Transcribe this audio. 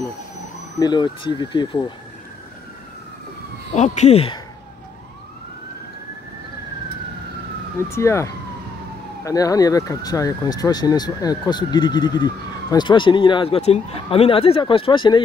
Milo TV people. Okay. Nti a ɛnɛ ha na yɛbɛ capture yɛ construction no nso ɛkɔ so gidigidigidi. Construction no nyinaa has gotten, I mean, I think sɛ construction no.